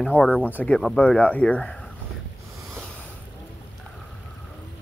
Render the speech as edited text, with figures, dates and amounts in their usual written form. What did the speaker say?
Harder once I get my boat out here.